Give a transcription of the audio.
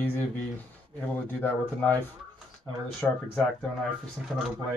Easy to be able to do that with a knife, with a sharp X-Acto knife or some kind of a blade.